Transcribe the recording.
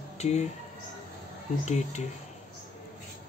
T dt.